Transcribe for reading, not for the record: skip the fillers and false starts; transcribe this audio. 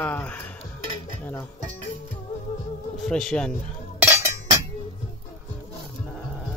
Ano, fresh yan.